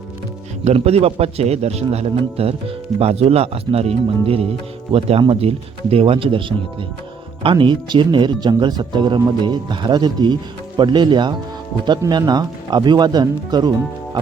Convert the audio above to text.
गणपती बाप्पाचे दर्शन झाल्यानंतर बाजूला असणारी मंदिरे व त्यामधील देवांचे दर्शन घेतले आणि चिरनेर जंगल सत्याग्रहामध्ये धारातीर्थी पडलेल्या हुतात्म्यांना अभिवादन करून.